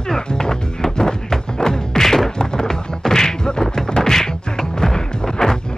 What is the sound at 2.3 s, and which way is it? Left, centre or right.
Music, left.